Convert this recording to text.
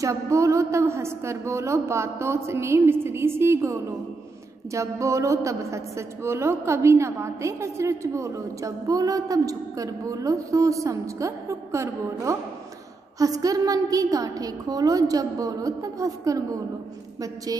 जब बोलो तब हंसकर बोलो, बातों में मिश्री सी घोलो। जब बोलो तब सच सच बोलो, कभी न बातें रच रच बोलो। जब बोलो तब झुककर बोलो, सोच समझ कर रुक कर बोलो। हंसकर मन की गांठें खोलो, जब बोलो तब हंसकर बोलो। बच्चे।